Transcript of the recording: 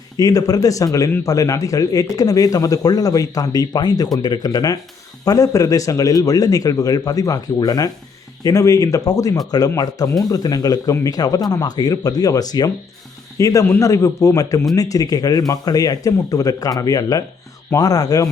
இந்த பிரதேசங்களின் பல நதிகள் ஏற்கனவே தமது கொள்ளளவை தாண்டி பாய்ந்து கொண்டிருக்கின்றன. பல பிரதேசங்களில் வெள்ள நிகழ்வுகள் பதிவாகியுள்ளன. எனவே இந்த பகுதி மக்களும் அடுத்த 3 தினங்களுக்கும் மிக அவதானமாக இருப்பது அவசியம். இந்த முன்னறிவிப்பு மற்றும் முன்னெச்சரிக்கைகள் மக்களை அச்சமூட்டுவதற்கானவை அல்ல. மாறாக